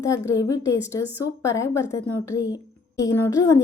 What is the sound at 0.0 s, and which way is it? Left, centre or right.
A woman's voice, centre.